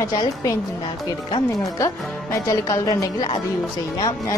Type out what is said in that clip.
Metallic paint ഉണ്ടാക്കിയെടുക്കാം. നിങ്ങൾക്ക് metallic colour ഉണ്ടെങ്കിൽ അത് യൂസ് ചെയ്യാം. ഞാൻ